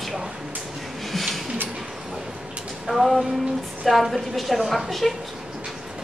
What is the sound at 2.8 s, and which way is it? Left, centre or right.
A man's voice, centre.